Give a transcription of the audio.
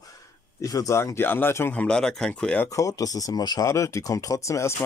Ich würde sagen, die Anleitungen haben leider keinen QR-Code, das ist immer schade. Die kommt trotzdem erstmal.